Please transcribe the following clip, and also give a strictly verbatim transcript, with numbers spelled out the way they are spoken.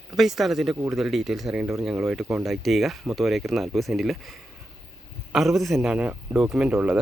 അപ്പോൾ ഈ സ്ഥലത്തിന്റെ കൂടുതൽ ഡീറ്റെയിൽസ് അറിയേണ്ടവർ ഞങ്ങളുമായിട്ട് കോൺടാക്റ്റ് ചെയ്യുക. മൊത്തം ഒരേക്കർ നാൽപ്പത് സെൻറ്റിൽ അറുപത് സെൻറ്റാണ് ഡോക്യുമെന്റ് ഉള്ളത്.